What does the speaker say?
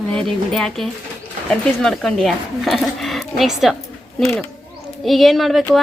Very good. ಯಾಕೆ confuse ಮಾಡ್ಕೊಂಡಿಯಾ? Next ನೀನು ಈಗ ಏನು ಮಾಡಬೇಕು?